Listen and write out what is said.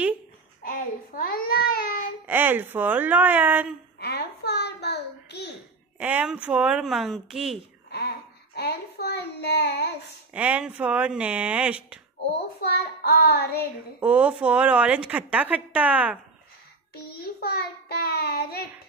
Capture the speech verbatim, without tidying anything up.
L for lion. L for lion. M for monkey. M for monkey. N for nest. N for nest. O for orange. O for orange, खट्टा खट्टा। P for parrot.